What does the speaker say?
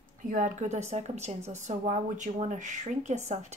You outgrew those circumstances. So why would you want to shrink yourself to